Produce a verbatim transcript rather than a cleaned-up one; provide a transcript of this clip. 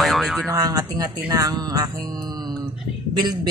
Medyo nangangati-ngati na ang aking bilbil.